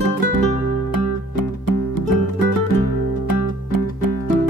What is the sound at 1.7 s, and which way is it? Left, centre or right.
Music, left.